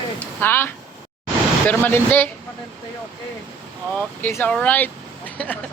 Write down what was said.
Ha? Permanente? Permanente, okay. Okay, so alright.